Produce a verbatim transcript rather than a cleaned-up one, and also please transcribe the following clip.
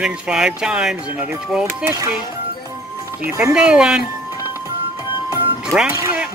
Things five times, another twelve fifty. Keep them going. Drop that.